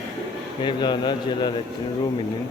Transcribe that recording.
Mevlana Celaleddin Rumi'nin.